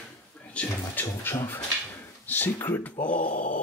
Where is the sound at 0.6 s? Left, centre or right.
Left.